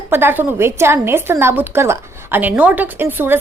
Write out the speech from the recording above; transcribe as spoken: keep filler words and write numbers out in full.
પદાર્થોનું વેચાણ નેસ્ત નાબૂદ કરવા અને નો ડ્રગ્સ ઇન સુરત.